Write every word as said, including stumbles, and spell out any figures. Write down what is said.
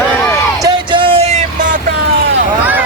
జై జై మాతా.